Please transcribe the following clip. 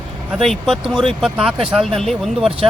ಆದರೆ 23-24 ಸಾಲಿನಲ್ಲಿ ಒಂದು ವರ್ಷ.